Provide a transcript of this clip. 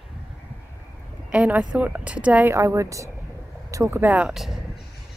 And I thought today I would talk about